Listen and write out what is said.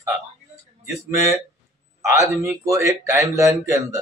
था, जिसमें आदमी को एक टाइमलाइन के अंदर।